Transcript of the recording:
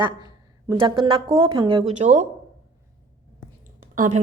문장 끝났고 병렬 구조.